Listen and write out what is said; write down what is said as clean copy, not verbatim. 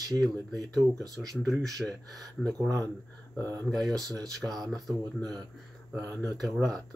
Qiellit dhe i tokës është ndryshe në Kur'an nga ajo se çka na thuhet në Teurat.